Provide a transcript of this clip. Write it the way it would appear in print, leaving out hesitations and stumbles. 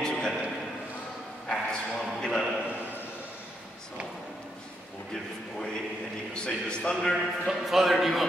To heaven. Acts 1:11. So we'll give away any of Savior's thunder. Father, do you want